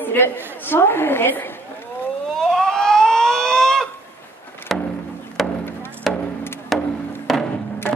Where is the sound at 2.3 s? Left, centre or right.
Centre.